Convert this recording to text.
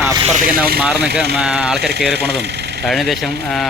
അപ്പുറത്തേക്ക് തന്നെ മാറി നിൽക്കുക ആൾക്കാർ കയറി പോണതും കഴിഞ്ഞ ദേശം.